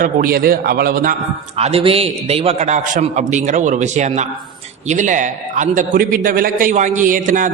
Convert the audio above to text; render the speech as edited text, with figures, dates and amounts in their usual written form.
கூடியது அவ்வளவுதான். அதுவே தெய்வ கடாட்சம் அப்படிங்கிற ஒரு விஷயம்தான். இதுல அந்த குறிப்பிட்ட விளக்கை வாங்கி ஏத்தினா.